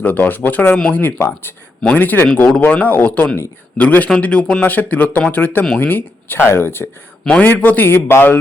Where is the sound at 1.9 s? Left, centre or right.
Left.